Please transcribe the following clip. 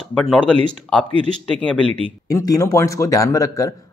But not the least, आपकी risk taking ability. इन तीनों points को ध्यान में रखकर।